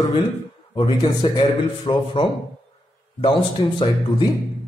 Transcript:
Will, or we can say air will flow from downstream side to the